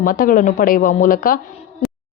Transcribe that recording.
ಮತಗಳನ್ನು ಪಡೆಯುವ ಮೂಲಕ.